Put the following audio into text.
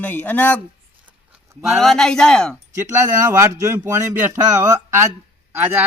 નહીં અને ફરવા નહીં જાય. કેટલા જણા વાટ જોઈને પોણી બેઠા. હવે આજ.